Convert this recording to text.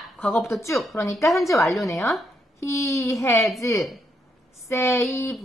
과거부터 쭉. 그러니까 현재 완료네요. He has saved.